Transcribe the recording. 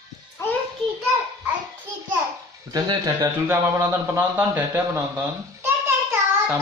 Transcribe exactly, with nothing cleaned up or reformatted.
Ayo kita, ayo kita. Udah saya dadah dulu sama penonton-penonton, dadah penonton. Dadah.